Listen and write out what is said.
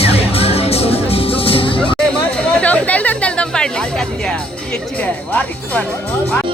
ತೆಲ್ದನ್ ತೆಲ್ದನ್ ಪಾಡ್ಲಿ.